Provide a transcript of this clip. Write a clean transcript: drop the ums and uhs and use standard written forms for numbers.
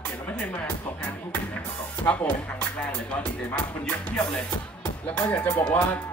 เราไม่เคยมาสงกรานต์ที่ภูเก็ตนะครับ ครับผม ครั้งแรกเลยก็ดีใจมากคนเยอะเพียบเลย แล้วก็อยากจะบอกว่า